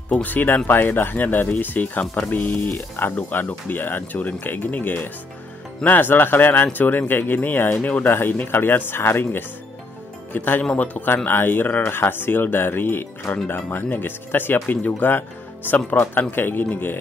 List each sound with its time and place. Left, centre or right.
0.2 s a man's voice: left